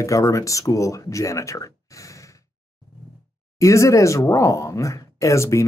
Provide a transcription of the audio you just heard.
Government school janitor. Is it as wrong as being